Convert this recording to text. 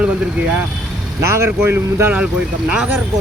வந்திருக்கியா? நாகர்கோயில் முந்தா நாள் போயிருக்கோம்.